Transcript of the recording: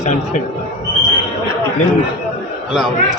ನಿಮ್ಮ ಅಲ್ಲ, ಅವ್ರು.